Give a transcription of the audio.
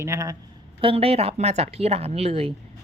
นะคะ เพิ่งได้รับมาจากที่ร้านเลย